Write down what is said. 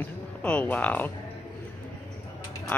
Oh, wow.